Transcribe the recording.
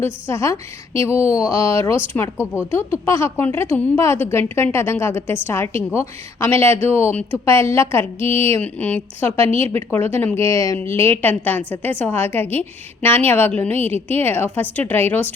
ಸಹ ನೀವು ರೋಸ್ಟ್ ಮಾಡ್ಕೋಬೋದು. ತುಪ್ಪ ಹಾಕ್ಕೊಂಡ್ರೆ ತುಂಬ ಅದು ಗಂಟು ಗಂಟಾದಂಗೆ ಆಗುತ್ತೆ ಸ್ಟಾರ್ಟಿಂಗು. ಆಮೇಲೆ ಅದು ತುಪ್ಪ ಎಲ್ಲ ಕರಗಿ ಸ್ವಲ್ಪ ನೀರು ಬಿಟ್ಕೊಳ್ಳೋದು ನಮಗೆ ಲೇಟ್ ಅಂತ ಅನಿಸುತ್ತೆ. ಸೊ ಹಾಗಾಗಿ ನಾನು ಯಾವಾಗ್ಲೂ ಈ ರೀತಿ first dry roast.